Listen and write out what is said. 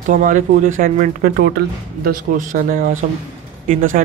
तो हमारे पूरे असाइनमेंट में टोटल 10 क्वेश्चन है। आज हम इन असाइनमेंट।